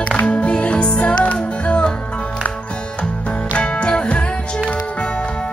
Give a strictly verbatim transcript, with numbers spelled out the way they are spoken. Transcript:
Can be so cold. They'll hurt you.